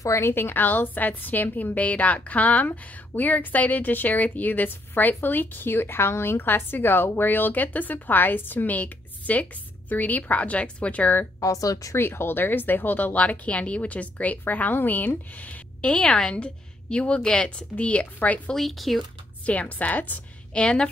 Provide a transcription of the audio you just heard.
For anything else at stampingbay.com. We are excited to share with you this frightfully cute Halloween class to go, where you'll get the supplies to make 6 3D projects, which are also treat holders. They hold a lot of candy, which is great for Halloween. And you will get the Frightfully Cute stamp set and the